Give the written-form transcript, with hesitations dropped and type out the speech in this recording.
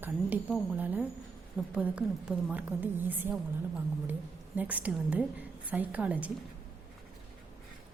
கண்டிப்பாக உங்களால் 30க்கு 30 மார்க் வந்து ஈஸியாக உங்களால் வாங்க முடியும். நெக்ஸ்ட்டு வந்து சைக்காலஜி.